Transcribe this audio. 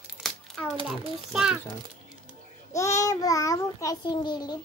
Oh, nggak bisa. Nggak bisa. Ye, baru kasih sendiri.